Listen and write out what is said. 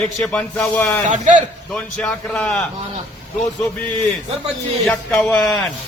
155. 211, 220, 51.